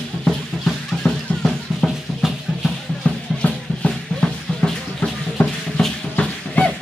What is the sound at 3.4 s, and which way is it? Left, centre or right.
Music, left.